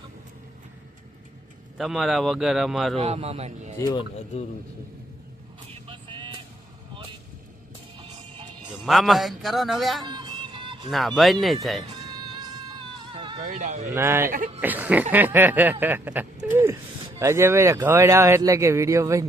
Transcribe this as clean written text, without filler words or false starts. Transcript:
તમારા વગર અમારું જીવન અધૂરું છે. જો મામા બંધ કરો ને હવે. ના, બંધ નહીં થાય. ના, અજય ભાઈ ઘવડ આવે એટલે કે વિડીયો બંધ.